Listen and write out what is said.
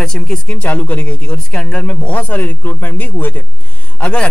की स्कीम चालू करी गई थी और इसके अंडर में बहुत सारे रिक्रूटमेंट भी हुए थे। अगर